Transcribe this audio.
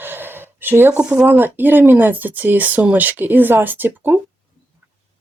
Що я купувала і ремінець до цієї сумочки, і застібку.